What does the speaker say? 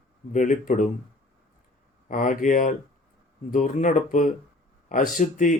വെളിപ്പെടും. ആകയാൽ ദുർന്നടപ്പ്, അശുദ്ധി.